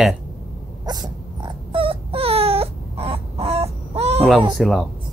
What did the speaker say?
É. Olha lá você lá, ó.